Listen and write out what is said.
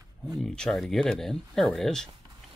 Let me try to get it in. There it is.